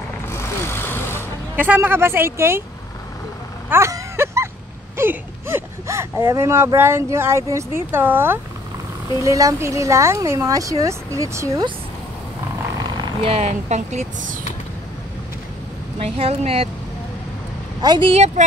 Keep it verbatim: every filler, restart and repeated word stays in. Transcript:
Kasama ka ba sa eight K? Ah. Ayan, may mga brand new items dito. Pili lang, pili lang. May mga shoes, cleat shoes. Yan, pang cleats. May helmet. Idea.